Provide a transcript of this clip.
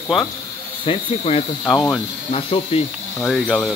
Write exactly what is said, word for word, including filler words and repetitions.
Quanto? cento e cinquenta. Aonde? Na Shopee. Aí, galera.